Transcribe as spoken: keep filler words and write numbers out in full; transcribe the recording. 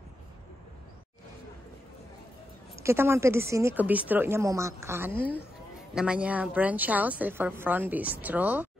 Kita mampir di sini ke bistronya mau makan. Namanya Branch House Riverfront Bistro.